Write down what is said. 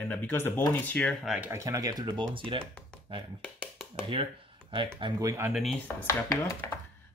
And because the bone is here, I cannot get through the bone, see that? Right here, I'm going underneath the scapula.